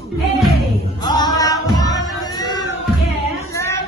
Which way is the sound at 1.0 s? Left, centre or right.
Centre.